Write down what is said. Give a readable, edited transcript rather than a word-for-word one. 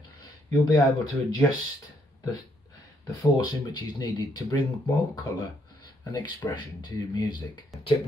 You'll be able to adjust the force in which is needed to bring more colour and expression to your music. Tip